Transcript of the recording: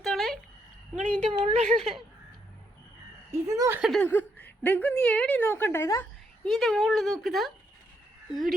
നിങ്ങൾ ഇതിന്റെ മുകളിലുള്ള ഇത് ഡെങ്കു, നീ ഏടി നോക്കണ്ട. ഇതാ ഇതിന്റെ മുകളിൽ നോക്കുതാ. ഏടി.